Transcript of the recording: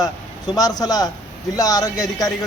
ಸುಮಾರು ಸಲ ಜಿಲ್ಲಾ ಆರೋಗ್ಯ ಅಧಿಕಾರಿಗಳು.